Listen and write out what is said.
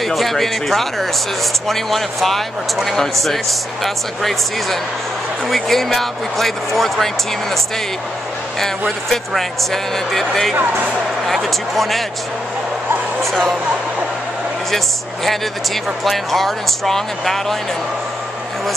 You can't be any prouder. It's just 21-5 or 21-6. That's a great season. And we came out, we played the fourth ranked team in the state, and we're the fifth ranked, and they had the 2-point edge. So you just handed the team for playing hard and strong and battling, and it was.